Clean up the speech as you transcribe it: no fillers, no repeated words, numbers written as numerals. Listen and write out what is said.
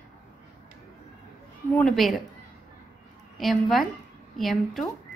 மூணு பேர், M1, M2.